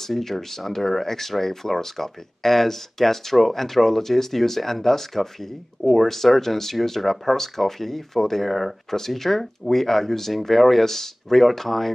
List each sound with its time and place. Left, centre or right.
0.0 s speech: centre